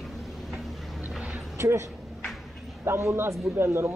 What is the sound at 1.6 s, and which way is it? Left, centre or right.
A man's voice, right.